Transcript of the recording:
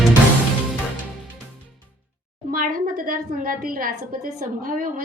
माढा मतदारसंघातील रासपचे संभाव्य.